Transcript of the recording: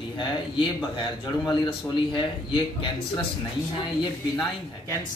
है, ये बगैर जड़ों वाली रसौली है, ये कैंसरस नहीं है, ये बिनाइन है। कैंसर।